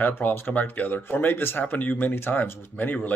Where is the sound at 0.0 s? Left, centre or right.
Left.